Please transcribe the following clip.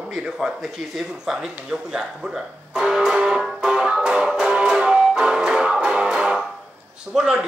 ผมดีดคอร์ดในคีย์ C ให้คุณฟังนิดหนึ่งยกตัวอย่างสมมติว่า สมมติเรา